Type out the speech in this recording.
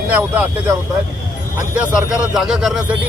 अन्याय होता, अत्याचार होत आहेत आणि त्या सरकारला जागा करण्यासाठी.